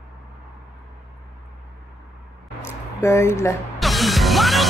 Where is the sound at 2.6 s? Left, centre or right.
Centre.